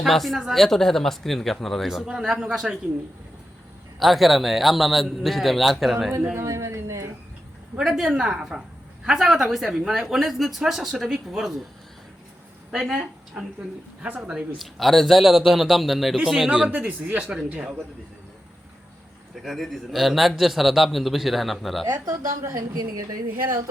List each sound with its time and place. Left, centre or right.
0.0 s a man's voice: centre
2.0 s a woman's voice: centre
4.0 s a man's voice: centre
6.3 s speech: right
7.8 s a woman's voice: centre
12.7 s speech: centre
14.6 s a man's voice: centre
19.4 s a man's voice: centre
22.1 s a woman's voice: right